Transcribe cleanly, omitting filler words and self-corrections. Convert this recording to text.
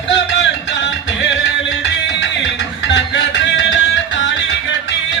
மச்சான் பேரெழுதி தங்கத்தில தாலி கட்டி.